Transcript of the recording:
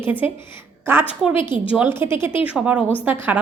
রেখেছে। কাজ করবে কি, জল খেতে খেতেই সবার অবস্থা খারাপ।